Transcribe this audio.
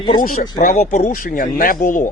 Правопорушення не було.